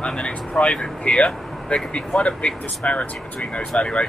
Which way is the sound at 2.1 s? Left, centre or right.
Centre.